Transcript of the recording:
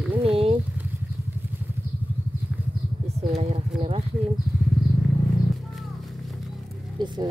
Ini. Bismillahirrahmanirrahim. Bismillah.